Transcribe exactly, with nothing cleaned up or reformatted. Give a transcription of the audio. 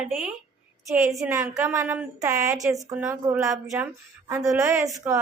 చేసినాక మనం తయారు చేసుకున్న గులాబ్ జామ్ అందులో వేసుకోవాలి.